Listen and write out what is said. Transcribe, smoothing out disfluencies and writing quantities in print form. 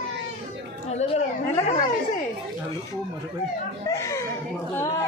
Hello,